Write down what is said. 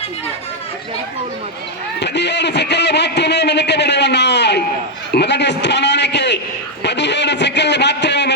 17 సెకండ్లు మాత్రమే వెనుకబడి ఉన్నాయి. మొదటి స్థానానికి 17 సెకండ్లు మాత్రమే.